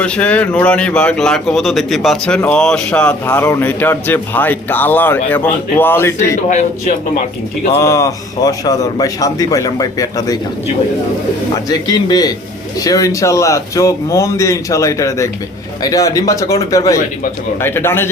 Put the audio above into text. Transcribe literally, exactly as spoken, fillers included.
সে নুরানি bug lakh কবুতর দেখতে পাচ্ছেন, অসাধারণ। এটার যে ভাই কালার এবং কোয়ালিটি ভাই হচ্ছে আপনার মার্কিং, ঠিক আছে? আহ, অসাধারণ ভাই, শান্তি পাইলাম ভাই পেটটা দেখা। জি ভাই। আর যে কিনবে সেও ইনশাল্লাহ চোখ মন দিয়ে ইনশাল্লাহ এটা দেখবে। এটা ডিম বাচ্চা করুন পেয়ার ভাই? ভাই, ডিম বাচ্চা করানো। আর এটা ডানে।